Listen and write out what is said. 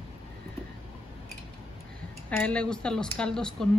A él le gustan los caldos con